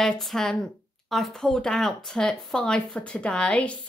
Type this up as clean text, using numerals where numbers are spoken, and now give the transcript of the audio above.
But I've pulled out five for today.